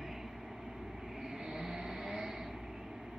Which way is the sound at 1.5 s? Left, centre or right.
Centre.